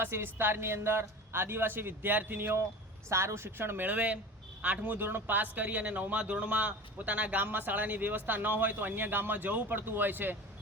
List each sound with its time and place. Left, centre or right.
0.0 s a man's voice: right
3.1 s a man's voice: right